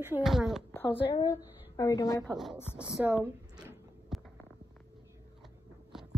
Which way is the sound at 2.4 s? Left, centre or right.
Centre.